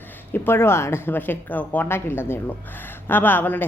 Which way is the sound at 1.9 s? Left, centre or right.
Left.